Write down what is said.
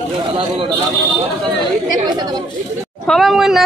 ହଁ ମ୍ୟାମ୍, ମୁଇଁ ନା।